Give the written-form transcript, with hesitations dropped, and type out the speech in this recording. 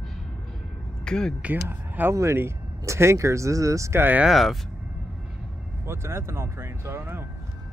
Good God, how many tankers does this guy have? Well, it's an ethanol train, so I don't know.